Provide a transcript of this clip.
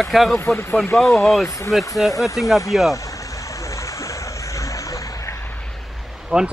Karre von Bauhaus mit Oettinger Bier. Und